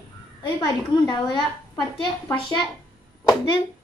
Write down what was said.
ഒരു പരിക്കും ഉണ്ടാവില്ല. പക്ഷെ ഇത്.